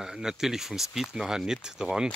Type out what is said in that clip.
Natürlich vom Speed nachher nicht dran.